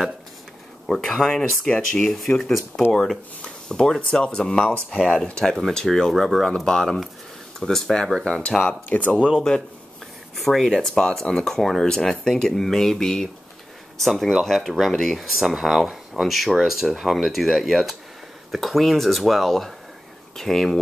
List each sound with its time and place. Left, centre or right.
0.8 s speech: centre
8.8 s speech: left
10.3 s speech: centre
10.7 s speech: centre